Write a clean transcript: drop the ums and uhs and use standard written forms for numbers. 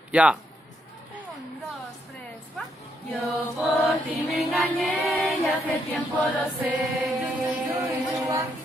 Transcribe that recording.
Ya. Un, dos, tres, cuatro. Yo por ti me engañé y hace tiempo lo sé.